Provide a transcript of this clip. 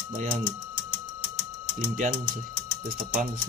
Vayan limpiándose, destapándose.